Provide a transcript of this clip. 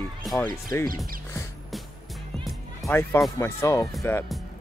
Targets daily. I found for myself that